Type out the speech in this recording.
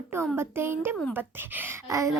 മുമ്പത്തേന്റെ മുമ്പത്തെ, അതായത്.